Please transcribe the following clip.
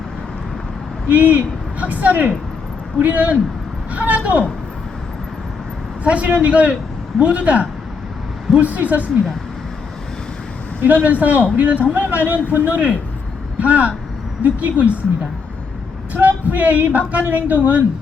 이 학살을 우리는 하나도 사실은 이걸 모두 다 볼 수 있었습니다. 이러면서 우리는 정말 많은 분노를 다 느끼고 있습니다. 트럼프의 이 막가는 행동은.